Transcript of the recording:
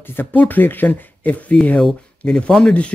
The support reaction, if we have uniformly